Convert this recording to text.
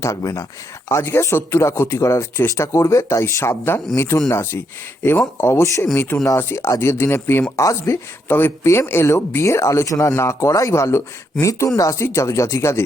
থাকবে না। আজকে শত্রুরা ক্ষতি করার চেষ্টা করবে, তাই সাবধান মিথুন রাশি। এবং অবশ্যই মিথুন রাশি আজকের দিনে প্রেম আসবে, তবে প্রেম এলেও বিয়ের আলোচনা না করাই ভালো মিথুন রাশির জাতজাতিকাদের।